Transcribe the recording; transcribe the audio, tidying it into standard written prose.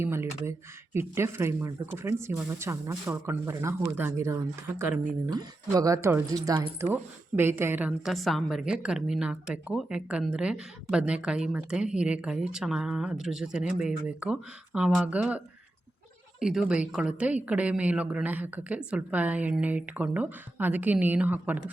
ಇಡಬೇಕು, ಇಟ್ಟೆ ಫ್ರೈ ಮಾಡಬೇಕು ಫ್ರೆಂಡ್ಸ್. ಇವಾಗ ಚೆನ್ನಾಗಿ ತೊಳ್ಕೊಂಡು ಬರೋಣ ಹುರಿದಾಗಿರೋವಂತಹ ಕರ್ಮೀನನ್ನ. ಇವಾಗ ತೊಳೆದಿದ್ದಾಯಿತು. ಬೇಯ್ತಾ ಇರೋಂಥ ಸಾಂಬಾರಿಗೆ ಕರ್ಮೀನು ಹಾಕಬೇಕು. ಯಾಕಂದರೆ ಬದನೆಕಾಯಿ ಮತ್ತು ಹೀರೆಕಾಯಿ ಚೆನ್ನಾಗಿ ಅದ್ರ ಜೊತೆನೇ ಬೇಯಬೇಕು. ಆವಾಗ ಇದು ಬೇಯ್ಕೊಳ್ಳುತ್ತೆ. ಈ ಕಡೆ ಮೇಲೊಗ್ಗರಣೆ ಹಾಕೋಕ್ಕೆ ಸ್ವಲ್ಪ ಎಣ್ಣೆ ಇಟ್ಕೊಂಡು ಅದಕ್ಕೆ ಇನ್ನೇನು ಹಾಕಬಾರ್ದು.